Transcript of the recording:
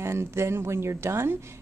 And then when you're done,